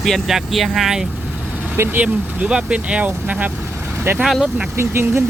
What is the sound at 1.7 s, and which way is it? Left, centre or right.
Speech, right.